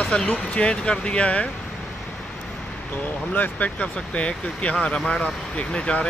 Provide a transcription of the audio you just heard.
सा look change कर दिया है, तो हम लोग एक्सपेक्ट कर सकते हैं क्योंकि हाँ रामायण आप देखने जा रहे।